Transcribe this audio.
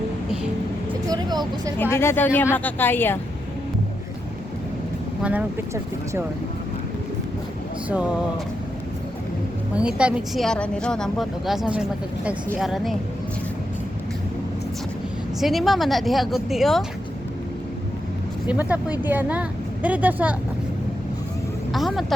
Picture mo ko sa Hindi na daw niya makakaya. Mana mag picture picture. So mangita mig CR ani ron ambot og asa may makakitag CR ani. Sinima man na diha gud di oh. Di man ta pwede ana. Diri daw sa ah man ta.